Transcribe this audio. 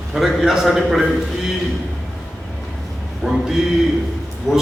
फरक यासाठी पडेल की कोणती गोष्ट.